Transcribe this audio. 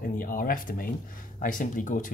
In the RF domain, I simply go to